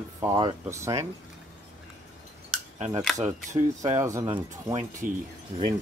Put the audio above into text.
5%, and it's a 2020 vintage.